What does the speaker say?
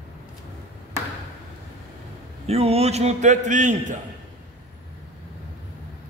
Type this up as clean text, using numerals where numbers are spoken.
E o último T30.